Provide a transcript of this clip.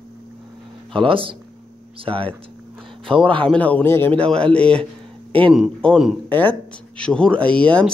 خلاص، ساعات. فهو راح عاملها أغنية جميلة قوي، قال إيه؟ In، on، at، شهور، أيام.